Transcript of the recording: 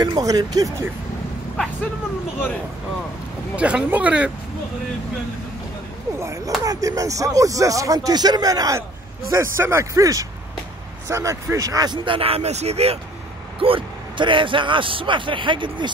المغرب كيف كيف. أحسن من المغرب. تيخ المغرب. المغرب قال لك المغرب. والله الا ما عندي ما نسى. وزا شحال تيسر عاد. زا السمك فيش. سمك فيش غاس نعم سيدي. كور ثلاثة غا الصباح تلحق.